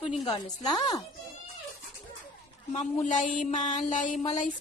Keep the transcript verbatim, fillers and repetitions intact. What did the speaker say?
स्पुनिङ गर्नुहोस् ल। मम्मुलाई, मालाई, मलाई।